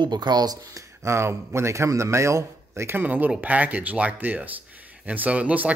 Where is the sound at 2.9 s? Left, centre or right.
Right.